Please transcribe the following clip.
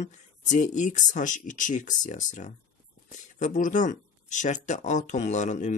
CXH2X yazıram. Və buradan şərtdə atomların ümumi